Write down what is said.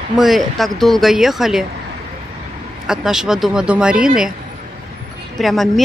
Мы так долго ехали от нашего дома до Марины. Прямо.